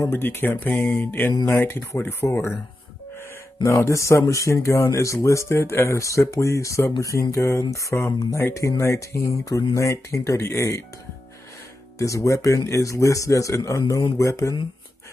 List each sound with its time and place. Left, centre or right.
0.1 s speech: left
3.6 s speech: left
12.0 s speech: left